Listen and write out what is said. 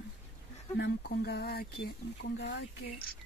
Na mkonga wake.